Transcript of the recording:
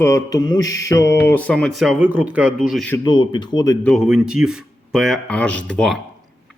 Тому що саме ця викрутка дуже чудово підходить до гвинтів PH2.